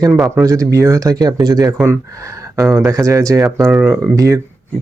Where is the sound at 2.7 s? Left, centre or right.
Right.